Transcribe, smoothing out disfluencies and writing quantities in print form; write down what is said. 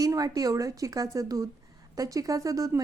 3 वाटी एवढं चिकाचं दूध. तर चिकाचं दूध.